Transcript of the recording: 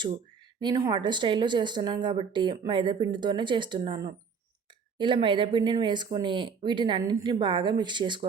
నేను హోటల్ స్టైల్లో చేస్తున్నాను కాబట్టి మైదా పిండితోనే చేస్తున్నాను. ఇలా మైదా పిండిని వేసుకుని వీటిని అన్నింటినీ బాగా మిక్స్ చేసుకోవాలి.